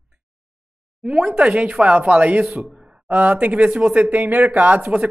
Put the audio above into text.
Muita gente fala isso, tem que ver se você tem mercado, se você